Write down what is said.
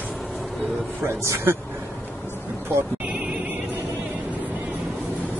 Friends. Important.